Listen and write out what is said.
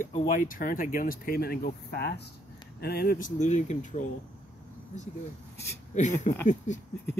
A wide turn to get on this pavement and go fast, and I ended up just losing control. What's he doing?